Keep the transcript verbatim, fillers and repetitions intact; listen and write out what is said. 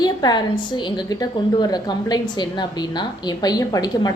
Parents எங்ககிட்ட கொண்டு வர்ற கம்ப்ளைண்ட்ஸ் என்ன அப்படின்னா, என் பையன் படிக்க மாட்டேன்.